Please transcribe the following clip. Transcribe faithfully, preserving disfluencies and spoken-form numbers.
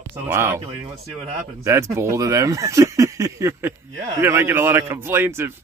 So it's Wow. calculating. Let's see what happens. That's bold of them. Yeah, they might get a lot of uh, complaints if.